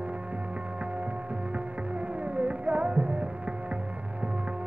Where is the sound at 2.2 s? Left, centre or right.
Right.